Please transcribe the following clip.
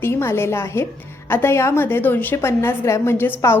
Steam आलेला आहे. आता यामध्ये 250 ग्रॅम म्हणजेच पाव.